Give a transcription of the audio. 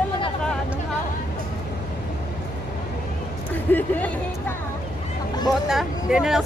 Naka, ano ha? Bota. Di na lang.